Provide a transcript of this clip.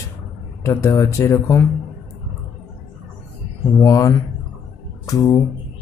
দেওয়া হচ্ছে এরকম 1 2।